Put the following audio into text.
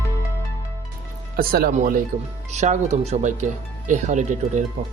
আসসালামু আলাইকুম, স্বাগতম সবাইকে এ হলিডে ট্যুরের পক্ষ।